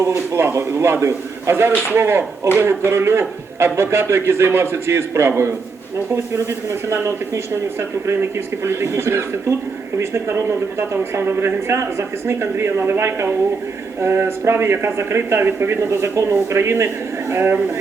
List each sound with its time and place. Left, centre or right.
0.3 s a man's voice: right